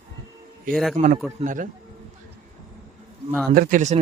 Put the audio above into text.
ఏ రకం అనుకుంటున్నారు? మన అందరికి తెలిసిన.